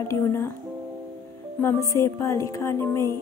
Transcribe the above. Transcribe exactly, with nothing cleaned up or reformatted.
වුණා. මම සේපාලිකා නෙමෙයි.